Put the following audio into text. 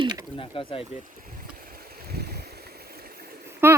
คุณน่ะเขาใส่เบ็ด